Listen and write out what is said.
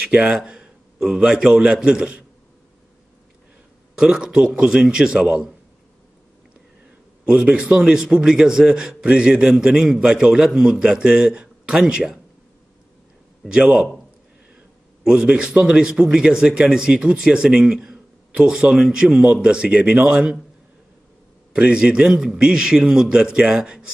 Vakolatlidir. 49-savol. O'zbekiston Respublikasi Prezidentining vakolat muddati qancha? Javob. O'zbekiston Respublikasi Konstitutsiyasining 90-moddasiga binoan Prezident 5 yil muddatga.